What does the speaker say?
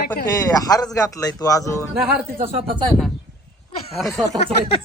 पण ते हारच घातलाय तू अजून. नाही, हार तिचा स्वतःचा आहे ना, हार स्वतःचा आहे तिचा.